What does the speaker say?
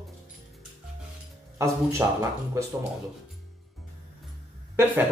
a sbucciarla in questo modo. Perfetto.